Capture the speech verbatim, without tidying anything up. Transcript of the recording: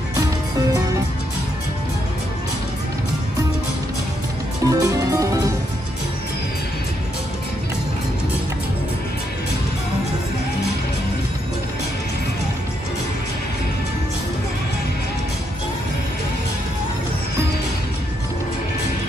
(no speech)